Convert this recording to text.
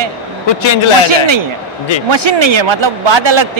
कुछ चेंज लाया मशीन नहीं है जी, मशीन नहीं है, मतलब बात अलग थी।